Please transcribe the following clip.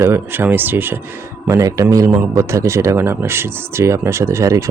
স্বামী স্ত্রীর মানে একটা মিল মহব্বত থাকে, সেটা কারণে আপনার স্ত্রী আপনার সাথে শারীরিক।